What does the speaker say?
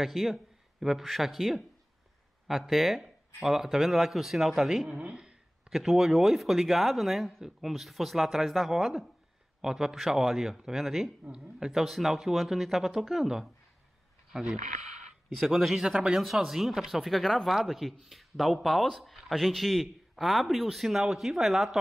Aqui, ó, e vai puxar aqui, ó, até, ó, tá vendo lá que o sinal tá ali? Porque tu olhou e ficou ligado, né? Como se tu fosse lá atrás da roda. Ó, tu vai puxar, ó, ali, ó, tá vendo ali? Ali tá o sinal que o Anthony tava tocando, ó. Ali, ó. Isso é quando a gente tá trabalhando sozinho, tá, pessoal? Fica gravado aqui. Dá o pause, a gente abre o sinal aqui, vai lá, toca.